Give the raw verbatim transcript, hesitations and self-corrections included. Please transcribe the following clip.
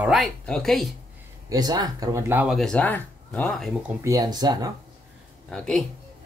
Alright, okay. Guys ha, karong adlaw guys ha, no? Ay mo kumpiyansa, no? Okay.